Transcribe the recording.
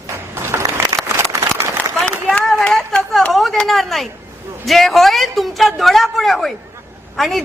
पण या वेळेस तसं होऊ देणार नाही. जे होईल तुमच्या डोळ्यापुढे होईल आणि.